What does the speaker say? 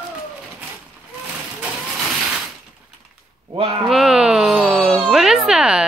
Wow. Whoa, what is that?